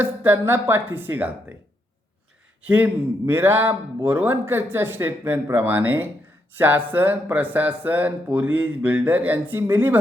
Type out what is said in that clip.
त्यांना पाठीशी घालते. ही मीरा बोरवणकरच्या स्टेटमेंटप्रमाणे शासन, प्रशासन, पोलीस, बिल्डर यांची मिलीभगत.